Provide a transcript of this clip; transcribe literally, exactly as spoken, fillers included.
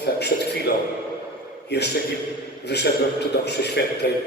Przed chwilą, jeszcze nim wyszedłem tu do mszy świętej.